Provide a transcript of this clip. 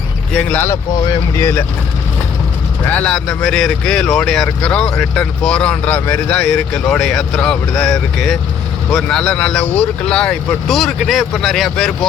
எங்களால் போகவே முடியலை. வேலை அந்த மாதிரி இருக்குது. லோடு இறக்குறோம், ரிட்டன் போகிறோன்ற மாரி தான் இருக்குது. லோடு ஏற்றுறோம், அப்படி தான் இருக்குது. ஒரு நல்ல நல்ல ஊருக்கெல்லாம் இப்போ டூருக்குன்னே இப்போ நிறையா பேர் போக.